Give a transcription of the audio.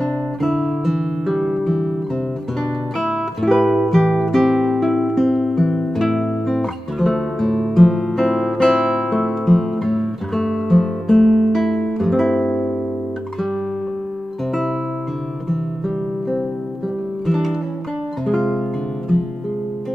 (no speech)